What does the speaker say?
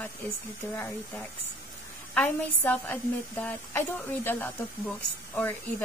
Is literary text. I myself admit that I don't read a lot of books or even